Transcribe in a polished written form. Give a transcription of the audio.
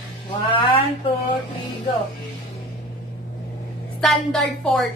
1, 2, 3, go. Standard 4.